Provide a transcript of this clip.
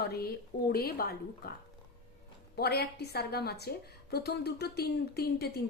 ওড়ে বালুকা। পরে একটি সারগাম আছে, প্রথম দুটো তিনটে তিনটে।